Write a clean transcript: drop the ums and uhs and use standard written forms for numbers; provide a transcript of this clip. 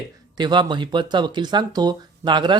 तेव्हा महिपतचा वकील सांगतो, नागराज.